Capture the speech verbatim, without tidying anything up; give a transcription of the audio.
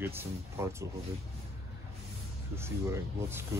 Get some parts off of it to see what I, what's good.